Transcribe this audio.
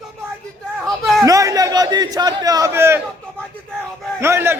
নইলে গদি ছাড়তে হবে, নইলে।